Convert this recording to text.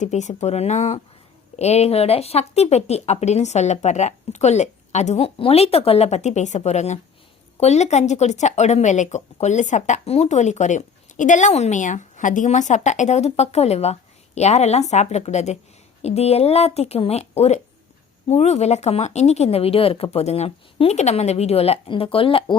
பேச போகிறோன்னா, ஏழைகளோட சக்தி பெட்டி அப்படின்னு சொல்லப்படுற கொள்ளு, அதுவும் முளைத்த கொள்ளை பற்றி பேச போகிறோங்க. கொள்ளு கஞ்சி குடித்தா உடம்பு இளைக்கும், கொள்ளு சாப்பிட்டா மூட்டு வலி குறையும். இதெல்லாம் உண்மையா? அதிகமாக சாப்பிட்டா ஏதாவது பக்க விளைவா? யாரெல்லாம் சாப்பிடக்கூடாது? இது எல்லாத்துக்குமே ஒரு முழு விளக்கமாக இன்றைக்கி இந்த வீடியோ இருக்க போதுங்க. இன்றைக்கி நம்ம இந்த வீடியோவில் இந்த கொள்ளை